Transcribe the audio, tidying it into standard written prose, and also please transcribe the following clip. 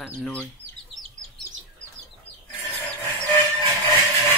Bạn nuôi.